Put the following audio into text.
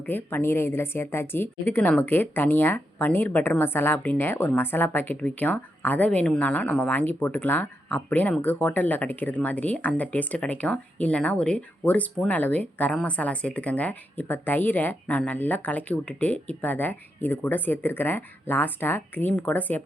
பன்னீரை இதில் சேர்த்தாச்சு. இதுக்கு நமக்கு தனியாக பன்னீர் பட்டர் மசாலா அப்படின்ற ஒரு மசாலா பாக்கெட் விற்கும். அதை வேணும்னாலும் நம்ம வாங்கி போட்டுக்கலாம். அப்படியே நமக்கு ஹோட்டலில் கிடைக்கிறது மாதிரி அந்த டேஸ்ட்டு கிடைக்கும். இல்லைனா ஒரு ஸ்பூன் அளவு கரம் மசாலா சேர்த்துக்கோங்க. இப்போ தயிரை நான் நல்லா கலக்கி விட்டுட்டு இப்போ அதை இது கூட சேர்த்துருக்கிறேன். லாஸ்ட்டாக க்ரீம் கூட.